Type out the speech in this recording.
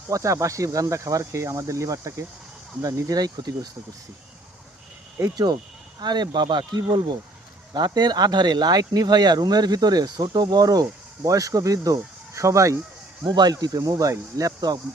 পচা বাসি গান্দা খাবার খেয়ে আমাদের লিভারটাকে আমরা নিজেরাই ক্ষতিগ্রস্ত করছি। এই চোখ, আরে বাবা কি বলবো, রাতের আধারে লাইট নিভাইয়া রুমের ভিতরে ছোট বড় বয়স্ক বৃদ্ধ সবাই মোবাইল টিপে, মোবাইল, ল্যাপটপ।